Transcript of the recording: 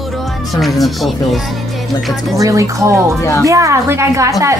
For some reason the pool feels like it's cold. Really cold. Yeah. Yeah, like I got that.